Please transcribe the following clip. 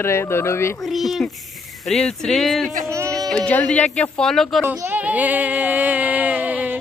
रहे दोनों भी। रील्स रील्स, तो जल्दी जाके फॉलो करो।